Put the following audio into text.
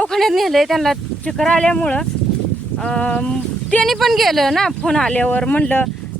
दवाखान्यात नेलंय त्यांना चक्कर आल्यामुळं. त्यांनी पण गेलं ना फोन आल्यावर म्हणलं.